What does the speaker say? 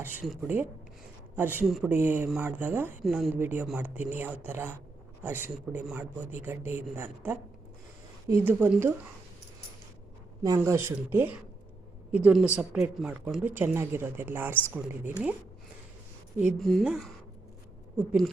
ಅರ್ಶಿನ ಪುಡಿ. ಅರ್ಶಿನ ಪುಡಿ ಮಾಡಿದಾಗ ಇನ್ನೊಂದು ವಿಡಿಯೋ ಮಾಡ್ತೀನಿ, ಯಾವ ಥರ ಅರ್ಶಿನ ಪುಡಿ ಮಾಡ್ಬೋದು ಈ ಗಡ್ಡೆಯಿಂದ ಅಂತ. ಇದು ಬಂದು ಮ್ಯಾಂಗೋ ಶುಂಠಿ. ಇದನ್ನು ಸಪ್ರೇಟ್ ಮಾಡಿಕೊಂಡು ಚೆನ್ನಾಗಿರೋದೆಲ್ಲ ಆರಿಸ್ಕೊಂಡಿದ್ದೀನಿ. ಇದನ್ನು ಉಪ್ಪಿನ.